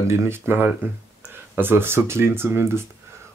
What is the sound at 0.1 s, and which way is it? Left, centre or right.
Speech, right.